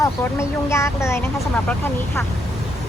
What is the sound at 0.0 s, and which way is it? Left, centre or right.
Speech, centre.